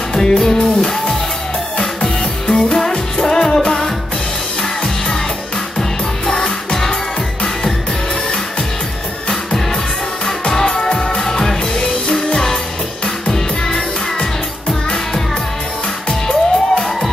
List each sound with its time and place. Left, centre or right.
0.1 s music: centre
2.4 s music: left
5.8 s music: centre
10.5 s music: left
11.8 s music: left
13.3 s music: left
16.1 s music: left